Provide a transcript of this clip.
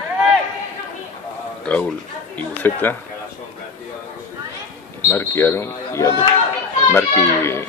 Raúl y Buceta, Marqui, Aarón y Alex. Marqui.